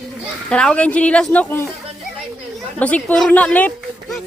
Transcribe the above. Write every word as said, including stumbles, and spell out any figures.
Tanaw kay chinilas no kung basig puro na lip.